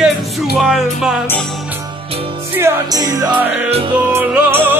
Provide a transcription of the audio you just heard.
En su alma se anida el dolor.